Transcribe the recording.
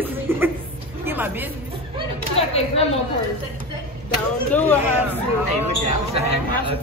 Get my business. She got that grandma purse. Don't do it, Hey, look at I'm trying my.